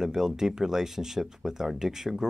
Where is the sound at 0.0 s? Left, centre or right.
Centre.